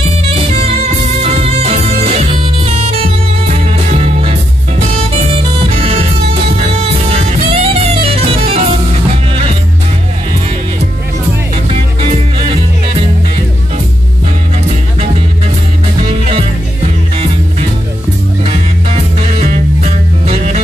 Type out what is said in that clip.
(no speech)